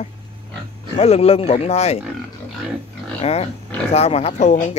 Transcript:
Mới lưng lưng bụng thôi. Đó, sao mà hấp thu không.